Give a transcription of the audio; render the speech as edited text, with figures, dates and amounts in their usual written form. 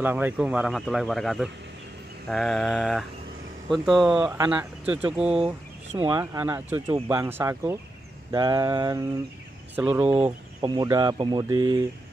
Assalamualaikum warahmatullahi wabarakatuh. Untuk anak cucuku semua, anak cucu bangsaku dan seluruh pemuda-pemudi.